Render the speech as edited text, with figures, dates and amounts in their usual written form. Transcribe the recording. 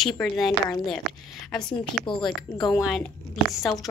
Cheaper than darn Lyft. I've seen people like go on these self.